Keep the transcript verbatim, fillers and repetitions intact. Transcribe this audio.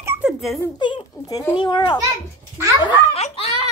To Disney Disney World. I